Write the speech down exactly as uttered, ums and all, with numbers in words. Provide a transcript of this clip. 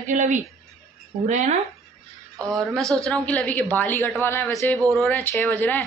क्यों लवी हो रहे हैं ना। और मैं सोच रहा हूँ कि लवी के बाल ही कटवाना है, वैसे भी बोर हो रहे हैं, छः बज रहे हैं।